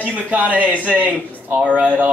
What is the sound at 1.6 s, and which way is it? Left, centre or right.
Speech, right.